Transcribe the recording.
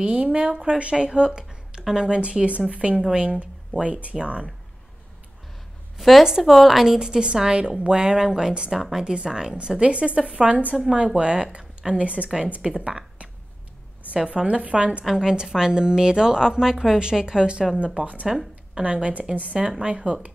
3mm crochet hook, and I'm going to use some fingering weight yarn. First of all, I need to decide where I'm going to start my design. So this is the front of my work and this is going to be the back. So from the front, I'm going to find the middle of my crochet coaster on the bottom, and I'm going to insert my hook.